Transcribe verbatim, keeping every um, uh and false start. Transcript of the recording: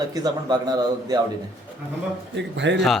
नक्कीच आपण बघणार आहोत अगदी आवडीने. एक बाहेर. हा.